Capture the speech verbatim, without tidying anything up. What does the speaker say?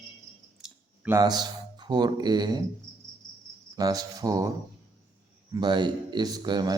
Plus four a plus four by a square.